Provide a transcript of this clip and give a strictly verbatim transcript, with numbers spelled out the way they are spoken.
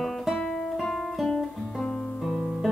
(no speech)